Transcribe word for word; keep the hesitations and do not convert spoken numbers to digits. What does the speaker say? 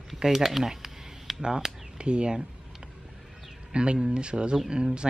Cái cây gậy này đó thì mình sử dụng.